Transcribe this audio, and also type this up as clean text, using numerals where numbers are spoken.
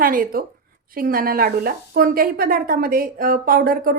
छान येतो शेंगदाणा लाडूला. कोणत्याही पदार्थामध्ये पावडर करून.